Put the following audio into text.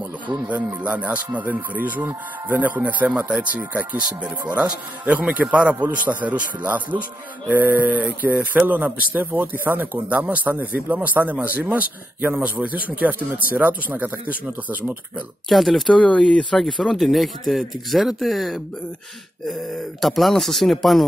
Ομολογούν, δεν μιλάνε άσχημα, δεν βρίζουν, δεν έχουν θέματα έτσι κακής συμπεριφοράς. Έχουμε και πάρα πολλούς σταθερούς φιλάθλους και θέλω να πιστεύω ότι θα είναι κοντά μας, θα είναι δίπλα μας, θα είναι μαζί μας για να μας βοηθήσουν και αυτοί με τη σειρά τους να κατακτήσουμε το θεσμό του κυπέλλου. Και ένα τελευταίο, η Θράκη Φερών την έχετε, την ξέρετε, τα πλάνα σας είναι πάνω.